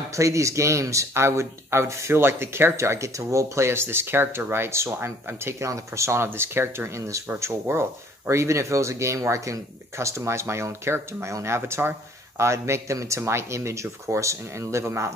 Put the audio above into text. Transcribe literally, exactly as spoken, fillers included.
Play these games, I would I would feel like the character. I get to role play as this character, right? So I'm, I'm taking on the persona of this character in this virtual world. Or even if it was a game where I can customize my own character, my own avatar, I'd make them into my image, of course, and, and live them out.